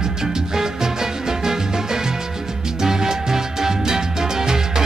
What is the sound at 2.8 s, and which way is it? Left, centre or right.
Music, centre.